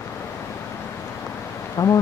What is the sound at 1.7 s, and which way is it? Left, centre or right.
Speech, left.